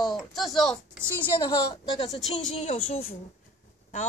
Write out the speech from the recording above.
这时候新鲜的喝，那个是清新又舒服。然后。